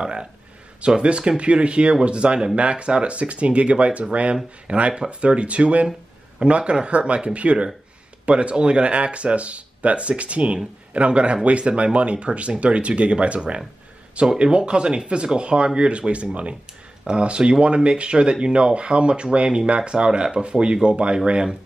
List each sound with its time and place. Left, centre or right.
0.0 s speech: right
14.2 s speech: centre